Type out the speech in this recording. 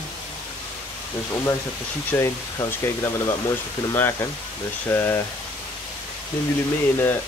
Dus ondanks dat we ziek zijn, gaan we eens kijken dat we er wat moois van kunnen maken. Dus ik neem jullie mee in de